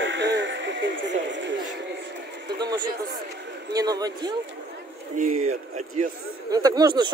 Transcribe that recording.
Как интересно. Ты думаешь, это не новодел? Нет, Одесса. Ну так можно.